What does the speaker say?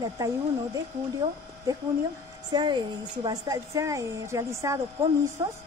31 de junio se ha realizado comisos.